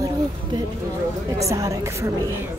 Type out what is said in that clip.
Little bit exotic for me.